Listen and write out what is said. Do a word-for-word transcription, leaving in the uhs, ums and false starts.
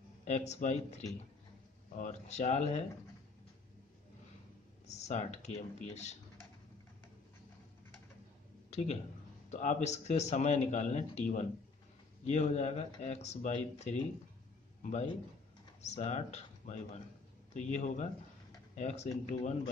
X by three और चाल है साठ के M P H, ठीक है। तो आप इससे समय निकाल लें टी वन, ये हो जाएगा x by three by साठ बाई वन, तो ये होगा x into one.